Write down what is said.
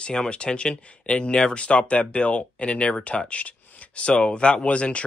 See how much tension? And it never stopped that bill, and it never touched. So that was interesting.